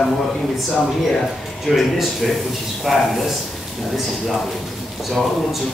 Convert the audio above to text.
I'm working with some here during this trip, which is fabulous. Now this is lovely. So I want to